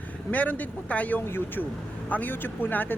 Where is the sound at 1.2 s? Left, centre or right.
Left.